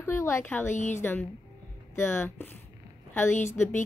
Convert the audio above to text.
I really like how they used the